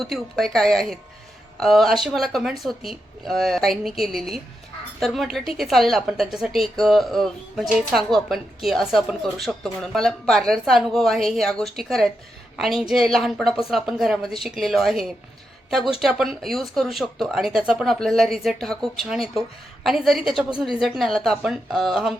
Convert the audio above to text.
घरगुती उपाय काय आहेत, अशी मला कमेंट्स होती ताईंनी केलेली. तर म्हटलं ठीक आहे, चालेल, आपण त्यांच्यासाठी एक म्हणजे सांगू आपण की असं आपण करू शकतो म्हणून. मला पार्लरचा अनुभव आहे, ह्या गोष्टी खऱ्या आहेत आणि जे लहानपणापासून आपण घरामध्ये शिकलेलो आहे त्या गोष्टी आपण यूज करू शकतो आणि त्याचा पण आपल्याला रिझल्ट हा खूप छान येतो. आणि जरी त्याच्यापासून रिझल्ट नाही आला तर आपण हम.